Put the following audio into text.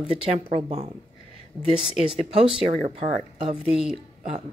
The temporal bone. This is the posterior part of the